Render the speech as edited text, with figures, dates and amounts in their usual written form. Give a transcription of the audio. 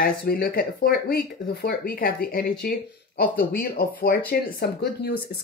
As we look at the fourth week have the energy of the Wheel of Fortune. Some good news is